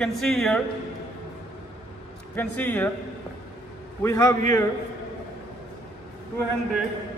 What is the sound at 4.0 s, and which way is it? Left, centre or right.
Speech, centre.